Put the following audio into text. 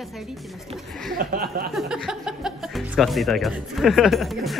さゆりっていうのしてます。使わせていただきます。